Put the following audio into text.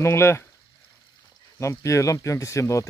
Nung le lampi hung kisiam daw.